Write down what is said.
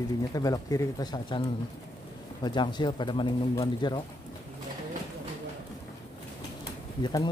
Didinya teh belok kiri kita saacan Bajangsil pada maning nungguan di jero. Ya kan.